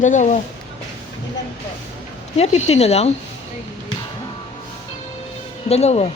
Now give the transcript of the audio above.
Dalawa. Ilan po? Yeah, 50 na lang. Dalawa.